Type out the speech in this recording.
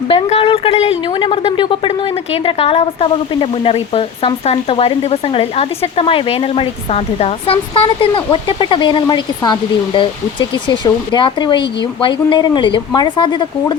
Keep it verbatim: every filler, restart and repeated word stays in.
ബംഗാൾ ഉൾക്കടലിൽ ന്യൂനമർദ്ദം രൂപപ്പെടുന്നു എന്ന് കേന്ദ്ര കാലാവസ്ഥാ വകുപ്പിന്റെ മുന്നറിയിപ്പ്. സംസ്ഥാനത്ത് വരും ദിവസങ്ങളിൽ അതിശക്തമായ വേനൽ മഴയ്ക്ക് സാധ്യത. സംസ്ഥാനത്ത് ഇന്ന് ഒറ്റപ്പെട്ട വേനൽ മഴയ്ക്ക് സാധ്യതയുണ്ട്. ഉച്ചയ്ക്ക് ശേഷവും രാത്രി വൈകിയും വൈകുന്നേരങ്ങളിലും മഴ സാധ്യത കൂടുതൽ.